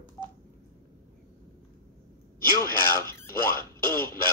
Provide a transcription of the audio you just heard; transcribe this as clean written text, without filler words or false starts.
You have one old.